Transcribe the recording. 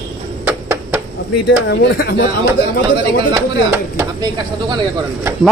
আপনি এটা এমন আমাদের ক্ষতি হবে আর কি। আপনি এই কাজটা দোকানে গিয়ে করেন।